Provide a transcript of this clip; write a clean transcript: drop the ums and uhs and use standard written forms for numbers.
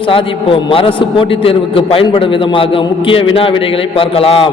சாதிப்போம். அரசு போட்டித் தேர்வுக்கு பயன்படும் விதமாக முக்கிய வினா விடைகளை பார்க்கலாம்.